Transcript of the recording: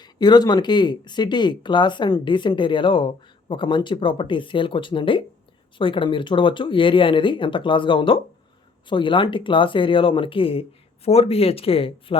ఈరోజు మనకి city class and decent ఏరియాలో ఒక మంచి ప్రాపర్టీ సేల్కి వచ్చిందండి. సో ఇక్కడ మీరు చూడవచ్చు ఏరియా అనేది ఎంత క్లాస్గా ఉందో. సో ఇలాంటి క్లాస్ ఏరియాలో మనకి 4 BHK flat.